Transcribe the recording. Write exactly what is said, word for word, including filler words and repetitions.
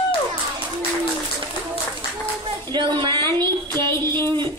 Romani, Caitlin.